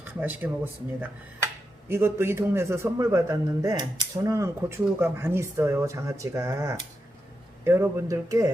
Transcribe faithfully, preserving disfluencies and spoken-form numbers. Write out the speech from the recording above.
맛있게 먹었습니다. 이것도 이 동네에서 선물 받았는데 저는 고추가 많이 있어요. 장아찌가. 여러분들께.